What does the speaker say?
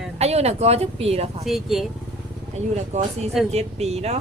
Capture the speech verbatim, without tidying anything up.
อายุน่ะก็จักปีแล้วค่ะ สี่เจ็ด อายุน่ะก็สี่สิบเจ็ดปีเนาะ